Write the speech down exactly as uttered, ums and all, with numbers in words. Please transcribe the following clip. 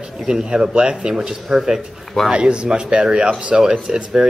You can have a black theme, which is perfect. Wow. Not use as much battery up, so it's, it's very